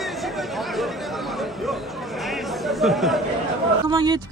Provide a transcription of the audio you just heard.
Yetib.